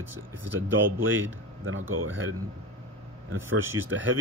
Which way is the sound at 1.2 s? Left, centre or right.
Right.